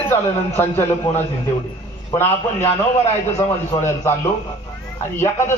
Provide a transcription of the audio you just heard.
चालेल, संचालक कोण असेल तेवढे. पण आपण ज्ञानोबा रायाच्या समाधी सोहळ्याला चाललो आणि एखादं.